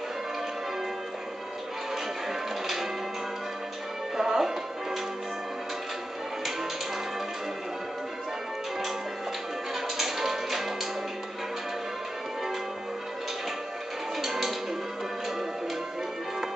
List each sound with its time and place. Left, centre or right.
2.6 s church bell: centre
4.2 s music: centre
9.9 s music: centre
14.2 s music: centre